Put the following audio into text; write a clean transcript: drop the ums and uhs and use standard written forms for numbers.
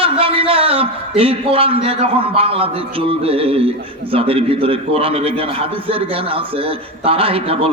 জানি না। এই কোরআন দিয়ে যখন বাংলাদেশ চলবে, যাদের ভিতরে কোরআনের জ্ঞান হাদিসের জ্ঞান আছে, তারা এটা বলবে।